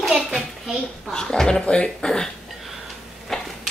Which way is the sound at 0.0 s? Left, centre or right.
Centre.